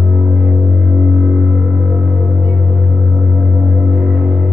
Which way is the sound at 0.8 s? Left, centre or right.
Centre.